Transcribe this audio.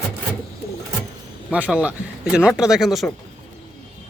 মাশাআল্লাহ, এই যে নটটা দেখেন দর্শক।